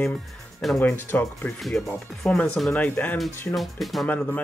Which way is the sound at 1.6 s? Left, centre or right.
Centre.